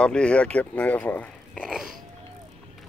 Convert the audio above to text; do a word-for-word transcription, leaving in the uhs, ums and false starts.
Op lige her, kæmpen herfra.